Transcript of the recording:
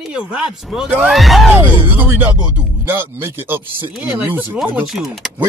Your raps, bro. Yo, this is what we not gonna do. We not making up shit in the music. What's wrong with you?